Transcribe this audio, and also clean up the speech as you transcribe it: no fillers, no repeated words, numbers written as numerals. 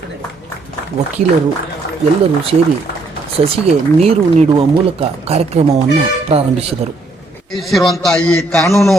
ವಕೀಲರು ಎಲ್ಲರೂ ಸೇರಿ ಸಸಿಗೆ ನೀರು ನೀಡುವ ಮೂಲಕ ಕಾರ್ಯಕ್ರಮವನ್ನು ಪ್ರಾರಂಭಿಸಿದರು. ಇರುವಂತಹ ಈ ಕಾನೂನು.